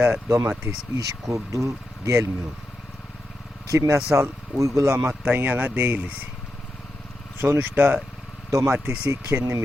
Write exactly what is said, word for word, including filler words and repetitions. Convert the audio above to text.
Domates iş kurdu gelmiyor. Kimyasal uygulamaktan yana değiliz. Sonuçta domatesi kendimiz.